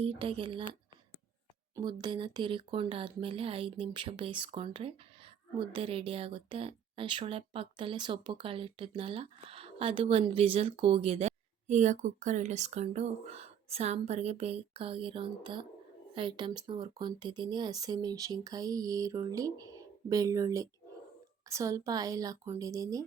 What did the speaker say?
ನೀಟಾಗೆಲ್ಲ ಮುದ್ದೆನ ತಿರುಗ್ಕೊಂಡಾದಮೇಲೆ 5 ನಿಮಿಷ ಬೇಯಿಸ್ಕೊಂಡ್ರೆ ಮುದ್ದೆ ರೆಡಿ ಆಗುತ್ತೆ. ಅಷ್ಟರೊಳಗೆ ಪಕ್ಕದಲ್ಲೇ ಸೊಪ್ಪು ಕಾಳು ಇಟ್ಟಿದ್ನಲ್ಲ, ಅದು ಒಂದು ವಿಸಲ್ ಕೂಗಿದೆ. ಈಗ ಕುಕ್ಕರ್ ಇಳಿಸ್ಕೊಂಡು ಸಾಂಬಾರಿಗೆ ಬೇಕಾಗಿರೋಂಥ ಐಟಮ್ಸ್ನ ಹುರ್ಕೊತಿದ್ದೀನಿ. ಹಸಿಮೆಣ್ಸಿನ್ಕಾಯಿ, ಈರುಳ್ಳಿ, ಬೆಳ್ಳುಳ್ಳಿ, ಸ್ವಲ್ಪ ಆಯಿಲ್ ಹಾಕ್ಕೊಂಡಿದ್ದೀನಿ.